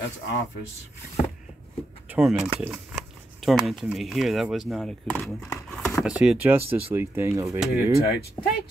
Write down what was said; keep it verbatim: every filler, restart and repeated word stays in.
That's Office. Tormented. Tormented me here. That was not a good one. I see a Justice League thing over here. Tight. Tight.